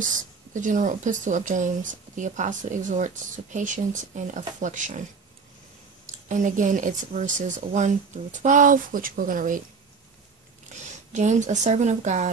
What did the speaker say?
The general epistle of James, the apostle exhorts to patience in affliction. And again, it's verses 1 through 12, which we're going to read. James, a servant of God